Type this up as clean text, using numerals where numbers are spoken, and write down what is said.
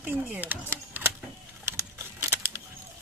Pinyet.